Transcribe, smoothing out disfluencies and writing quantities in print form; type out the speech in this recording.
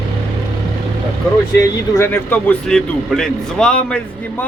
Так, коротше, я їду вже не в тому сліду, блін, з вами знімаю.